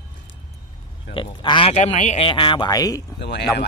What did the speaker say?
À cái máy EA7. Đúng rồi, động.